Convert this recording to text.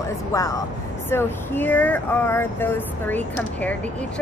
As well. So here are those three compared to each